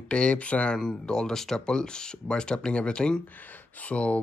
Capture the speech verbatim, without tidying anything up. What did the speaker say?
Tapes and all the staples by stapling everything. So.